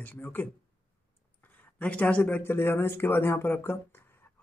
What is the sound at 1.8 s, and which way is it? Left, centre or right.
Speech, centre.